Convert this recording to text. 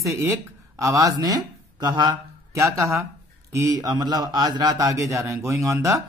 से एक आवाज ने कहा, क्या कहा कि मतलब आज रात आगे जा रहे हैं, going on the.